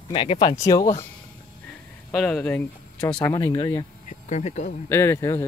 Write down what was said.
Mẹ cái phản chiếu quá. Bắt đầu để cho sáng màn hình nữa đi em. Của em hết cỡ rồi. Đây đây, đây, thấy rồi, thấy.